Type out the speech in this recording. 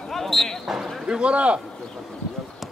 Γρήγορα.